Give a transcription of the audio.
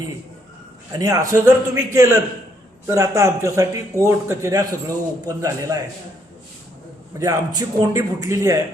आणि असं जर तुम्ही केलं तर आता आमच्यासाठी कोर्ट कचेऱ्या सगळं ओपन झालेलं आहे. म्हणजे आमची कोंडी फुटलेली आहे.